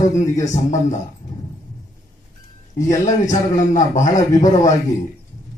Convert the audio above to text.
ಸಂಬಂಧ, ಈ ಎಲ್ಲ ವಿಚಾರಗಳನ್ನ ಬಹಳ ವಿವರವಾಗಿ.